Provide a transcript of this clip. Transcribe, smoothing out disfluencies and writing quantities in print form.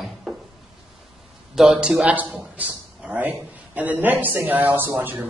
the two x points. All right? And the next thing I also want you to